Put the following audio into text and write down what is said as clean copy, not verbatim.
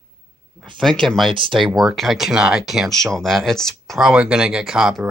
I think it might stay work. I can't show that. It's probably gonna get copyrighted.